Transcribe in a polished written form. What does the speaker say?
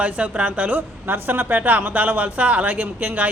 పరిసర ప్రాంతాలు, నరసన్నపేట, ఆమదాలవలస, అలాగే ముఖ్యంగా